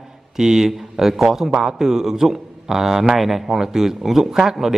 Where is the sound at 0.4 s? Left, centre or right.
Centre.